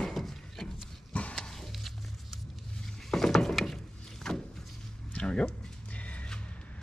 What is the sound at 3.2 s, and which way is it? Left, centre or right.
Wood, centre.